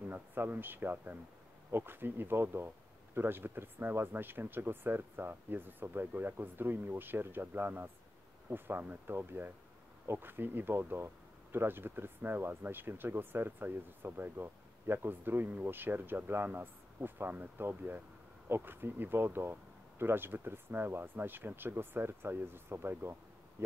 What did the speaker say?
I nad całym światem. O krwi i wodo, któraś wytrysnęła z Najświętszego Serca Jezusowego jako zdrój miłosierdzia dla nas, ufamy Tobie. O krwi i wodo, któraś wytrysnęła z Najświętszego Serca Jezusowego jako zdrój miłosierdzia dla nas, ufamy Tobie. O krwi i wodo, któraś wytrysnęła z Najświętszego Serca Jezusowego.